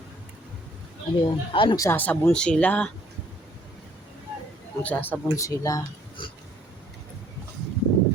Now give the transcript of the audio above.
Ayun. Ah, nagsasabon sila. Nagsasabon sila.